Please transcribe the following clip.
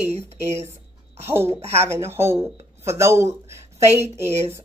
Faith is hope, having hope for those. Faith is